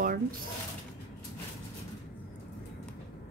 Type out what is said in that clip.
Wands.